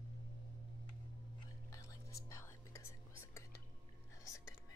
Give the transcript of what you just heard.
But I like this palette because it was a good, that was a good mix.